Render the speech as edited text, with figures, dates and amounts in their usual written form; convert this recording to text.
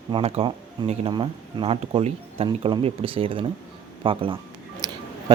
வணக்கம். இன்றைக்கி நம்ம நாட்டுக்கோழி தண்ணி குழம்பு எப்படி செய்கிறதுன்னு பார்க்கலாம்.